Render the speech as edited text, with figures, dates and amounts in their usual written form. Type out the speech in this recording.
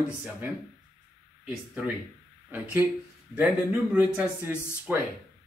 27 is 3. Okay, then the numerator says square.